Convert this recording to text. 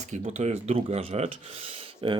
Bo to jest druga rzecz.